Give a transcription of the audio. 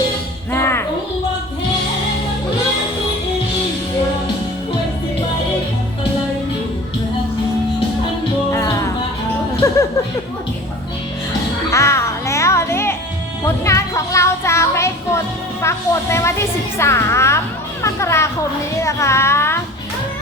น่า แล้วอันนี้ผลงานของเราจะไปปรากฏในวันที่ 13 มกราคมนี้นะคะ